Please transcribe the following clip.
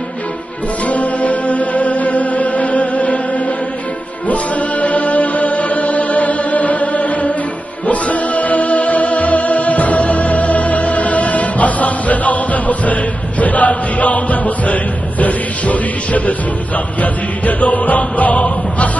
حسین، حسین، حسین. قسم به نام حسین که در قیام حسین، ز ریش و ریشه بسوزم یزید دوران را.